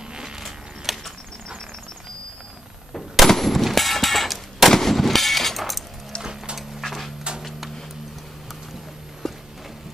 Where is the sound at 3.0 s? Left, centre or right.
Centre.